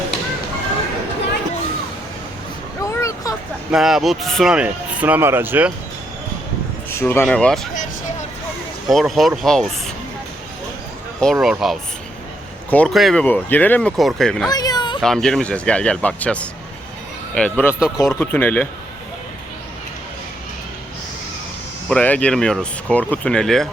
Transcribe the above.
Roller coaster. Ha, bu tsunami. Tsunami aracı. Şurada ne var? Horror House. Horror House. Korku evi bu. Girelim mi korku evine? Hayır. Tamam, girmeyeceğiz. Gel gel bakacağız. Evet, burası da korku tüneli. Buraya girmiyoruz. Korku tüneli.